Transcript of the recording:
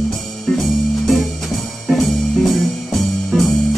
(no speech)